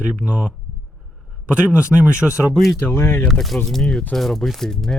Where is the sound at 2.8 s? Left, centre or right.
Left.